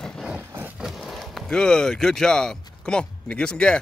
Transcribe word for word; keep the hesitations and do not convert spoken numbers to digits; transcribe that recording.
Good, good job. Come on, get some gas.